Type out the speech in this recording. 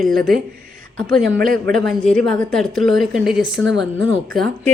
ഉള്ളത്. അപ്പോൾ നമ്മൾ ഇവിടെ മഞ്ചേരി ഭാഗത്ത് അടുത്തുള്ളവരൊക്കെ ഉണ്ട്, ജസ്റ്റ് ഒന്ന് വന്ന് നോക്കുക.